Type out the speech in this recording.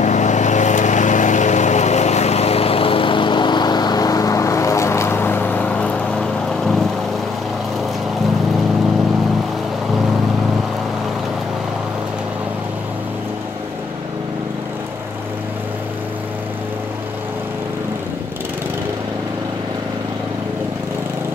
(no speech)